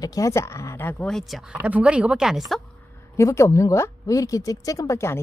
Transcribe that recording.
이렇게 하자라고 했죠. 나 분갈이 이거밖에 안 했어? 이거밖에 없는 거야? 왜 이렇게 쬐끔밖에 안